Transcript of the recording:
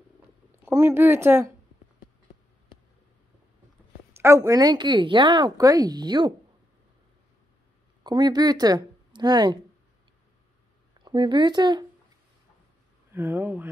Kom je buurten. Oh, in één keer. Ja, oké, joh. Kom je buurten. Hey. Kom je buurten? Oh.